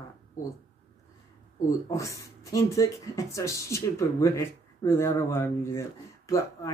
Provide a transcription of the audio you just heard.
Authentic. That's a stupid word. Really, I don't know why I'm using that. But I